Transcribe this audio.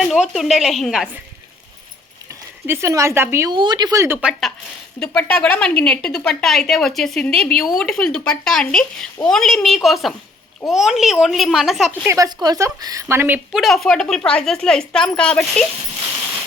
No Tunde lehengas. This one was the beautiful dupatta. Dupatta కూడా మనకి net dupatta అయితే వచ్చేసింది. బ్యూటిఫుల్ దుపట్టా అండి. ఓన్లీ మీకోసం, ఓన్లీ మన సబ్స్క్రైబర్స్ కోసం మనం ఎప్పుడు అఫోర్డబుల్ ప్రైజెస్లో ఇస్తాం కాబట్టి.